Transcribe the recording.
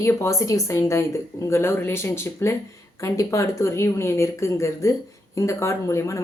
Positive sign தான் இது. உங்கள் லவ் ரிலேஷன்ஷிப்பில் கண்டிப்பாக அடுத்து ஒரு ரீயூனியன் இருக்குங்கிறது இந்த கார்டு மூலயமா.